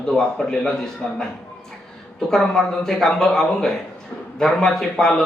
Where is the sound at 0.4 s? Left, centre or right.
Centre.